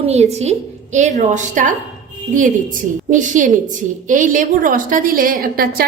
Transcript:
নিয়েছি, এর রসটা দিয়ে দিচ্ছি, মিশিয়ে নিচ্ছি। এই লেবুর রসটা দিলে একটা।